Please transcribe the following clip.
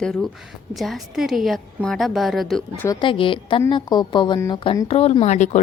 ಜಾಸ್ತಿ ರಿಯಾಕ್ಟ್ ಮಾಡಬಾರದು. ಜೊತೆಗೆ ತನ್ನ ಕೋಪವನ್ನು ಕಂಟ್ರೋಲ್ ಮಾಡಿಕೊಳ್ಳ.